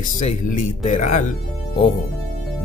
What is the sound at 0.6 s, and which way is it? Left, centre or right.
Speech, left.